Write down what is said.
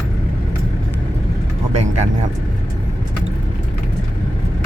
พอแบ่งกันครับ